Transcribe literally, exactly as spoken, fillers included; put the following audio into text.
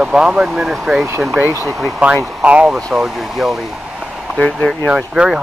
Obama administration basically finds all the soldiers guilty. They're, they're, you know, it's very